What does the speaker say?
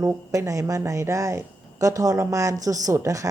ลุกไปไหนมาไหนได้ ก็ทรมานสุดๆนะคะ